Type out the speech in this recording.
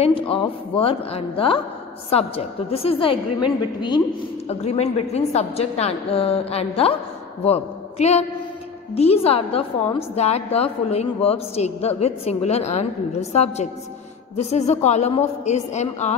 Of verb and the subject. So this is the agreement between subject and the verb. Clear? These are the forms that the following verbs take with singular and plural subjects. This is the column of is, am, are.